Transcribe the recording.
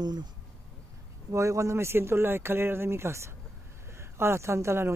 Uno. Igual que cuando me siento en las escaleras de mi casa, a las tantas de la noche.